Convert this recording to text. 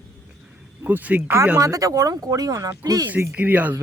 খুব শিগগিরই আসবে। আর মাথাটা গরম করিও না খুব প্লিজ। শিগগিরই আসবে।